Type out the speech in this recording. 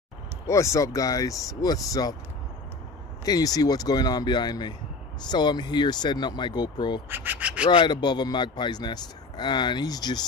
What's up, guys? What's up? Can you see what's going on behind me? So I'm here setting up my GoPro right above a magpie's nest, and he's just